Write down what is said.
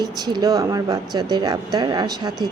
ছিল আমার বাচ্চাদের আবদার, আর সাথে।